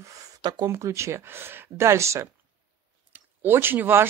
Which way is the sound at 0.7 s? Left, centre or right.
Right.